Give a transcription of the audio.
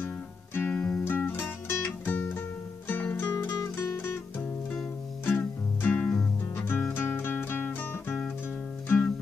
(no speech)